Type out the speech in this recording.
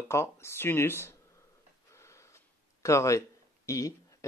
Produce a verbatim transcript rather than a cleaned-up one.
نلقى sinus carré i.